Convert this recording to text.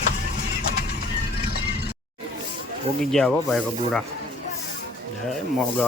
પોગી ગયા હો ભાઈ ભગુડા. જય મોગલ.